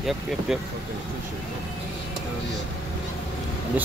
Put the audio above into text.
Yep. Fucking appreciate that. Hell yeah.